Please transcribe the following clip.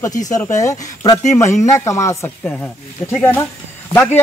25,000 रुपये प्रति महीना कमा सकते हैं, तो ठीक है ना। बाकी।